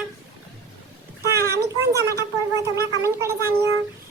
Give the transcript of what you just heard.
তো আর আমি কোন জামাটা পরবো তোমরা কমেন্ট করে জানিও।